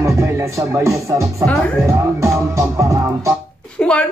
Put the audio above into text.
Sumabay lang sa bayo, sarap sa pakiramdam, pamparampa. One.